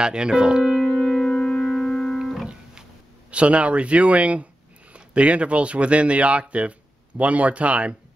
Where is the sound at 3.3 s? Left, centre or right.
Right.